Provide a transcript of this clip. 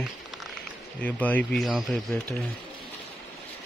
ये भाई भी यहाँ पे बैठे हैं।